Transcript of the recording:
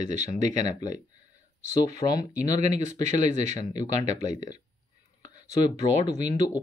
They can apply. So from inorganic specialization, you can't apply there. So a broad window.